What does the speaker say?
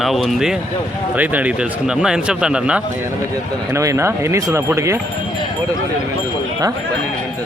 ఉంది. రైతుని అడిగి తెలుసుకుందాం. నా ఎంత చెప్తాండారన్నా? 80నా? ఎన్ని ఇస్తుందా పూటకి? ఆ?